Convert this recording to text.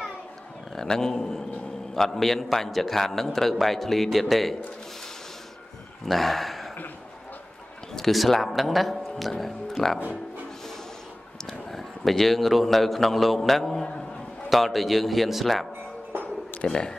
ហ្នឹងអត់មានបញ្ចខណ្ឌហ្នឹងត្រូវបែកធ្លាយទៀតទេណា គឺស្លាប់ហ្នឹងណា ហ្នឹងហើយ ស្លាប់។ បើយើងរស់នៅក្នុងលោកហ្នឹង តើតែយើងហ៊ានស្លាប់ទេណា។